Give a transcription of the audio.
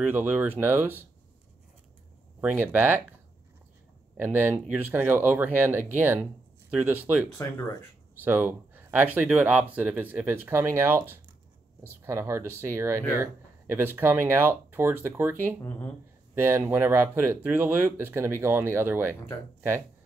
Through the lure's nose, bring it back, and then you're just going to go overhand again through this loop. Same direction. So I actually do it opposite. If it's coming out, it's kind of hard to see right here. If it's coming out towards the Corky, then whenever I put it through the loop, it's going to be going the other way. Okay. Okay.